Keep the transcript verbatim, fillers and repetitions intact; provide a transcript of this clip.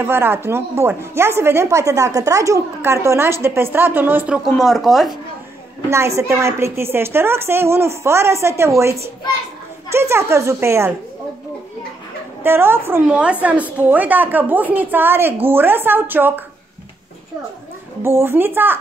Adevărat, nu? Bun. Ia să vedem, poate dacă tragi un cartonaș de pe stratul nostru cu morcovi, n-ai să te mai plictisești. Te rog să iei unul fără să te uiți. Ce ți-a căzut pe el? Te rog frumos să-mi spui dacă bufnița are gură sau cioc. Bufnița.